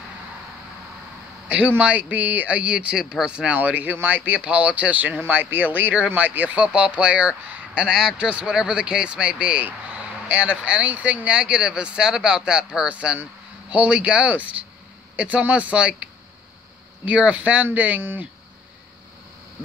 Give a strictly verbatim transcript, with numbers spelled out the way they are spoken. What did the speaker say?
Who might be a YouTube personality, who might be a politician, who might be a leader, who might be a football player, an actress, whatever the case may be. And if anything negative is said about that person, Holy Ghost, it's almost like you're offending.